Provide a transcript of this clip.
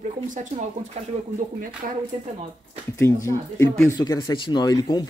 Comprei como 79, quando o cara chegou com o documento, o carro era 89. Entendi. Tá, ele pensou que era 79, ele comprou.